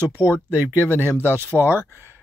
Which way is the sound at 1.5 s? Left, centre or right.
Left.